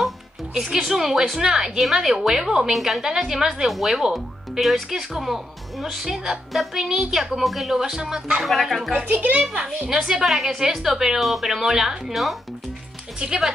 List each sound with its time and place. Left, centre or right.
0.6 s speech: centre
7.8 s speech: centre
8.5 s speech: centre
9.0 s a child's voice: right
9.8 s speech: centre
10.9 s speech: centre
11.1 s speech: centre
12.1 s speech: centre
13.2 s speech: centre